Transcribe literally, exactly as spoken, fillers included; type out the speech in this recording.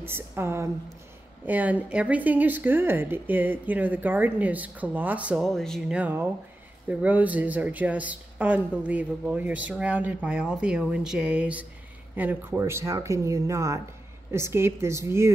Um, and everything is good. It, you know, the garden is colossal, as you know. The roses are just unbelievable. You're surrounded by all the O and J's. And of course, how can you not escape this view?